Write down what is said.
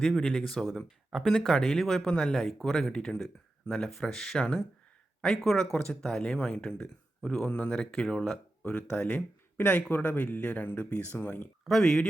പുതിയ വീഡിയോയിലേക്ക് സ്വാഗതം. അപ്പോൾ ഇന്ന് കടയിൽ പോയപ്പോൾ നല്ല ഐക്കൂറ കിട്ടിയിട്ടുണ്ട്. നല്ല ഫ്രഷാണ്. ഐക്കൂറ കുറച്ച് തലയും വാങ്ങിയിട്ടുണ്ട്. ഒരു 1.5 കിലോ ഉള്ള ഒരു തലയും പിന്നെ ഐക്കൂറയുടെ വലിയ 2 പീസും വാങ്ങി. അപ്പോൾ വീഡിയോ.